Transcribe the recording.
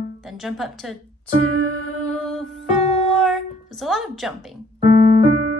Then jump up to 2, 4. There's a lot of jumping.